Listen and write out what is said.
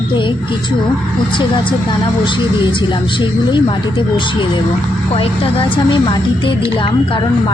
কিছু উচ্ছে গাছের দানা বসিয়ে দিয়েছিলাম, সেইগুলোই মাটিতে বসিয়ে দেব। কয়েকটা গাছ আমি মাটিতে দিলাম, কারণ।